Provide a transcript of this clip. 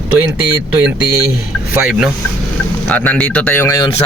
2025, no? At nandito tayo ngayon sa